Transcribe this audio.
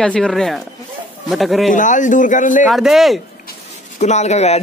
कैसे कर रहे हैं, मटक रहे हैं। कुणाल दूर कर ले, कर दे। कुणाल का गया।